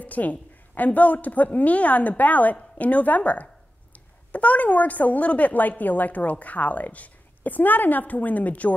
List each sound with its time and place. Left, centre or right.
0.0 s a woman's voice: left